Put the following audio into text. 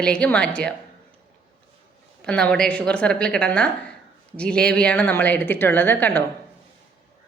അതിലേക്ക് മാറ്റുക. അപ്പം നമ്മുടെ ഷുഗർ സിറപ്പിൽ കിടന്ന ജിലേബിയാണ് നമ്മൾ എടുത്തിട്ടുള്ളത്, കണ്ടോ.